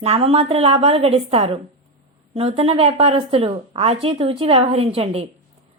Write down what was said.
నామమాత్ర లాభాలు గడిస్తారు. నూతన వ్యాపారస్తులు ఆచితూచి వ్యవహరించండి.